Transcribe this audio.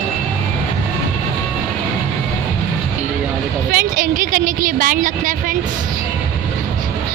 Friends, entry करने के लिए बैंड लगता है फ्रेंड्स।